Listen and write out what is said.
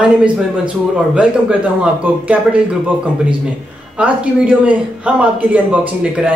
My name is Mansoor और welcome करता हूं आपको capital group of companies में। आज की वीडियो में हम आपके लिए अनबॉक्सिंग लेकर आए।